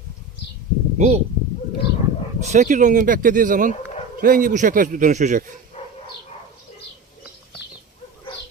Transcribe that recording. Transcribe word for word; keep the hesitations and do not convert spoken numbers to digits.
Bu sekiz on gün beklediği zaman rengi bu şekilde dönüşecek.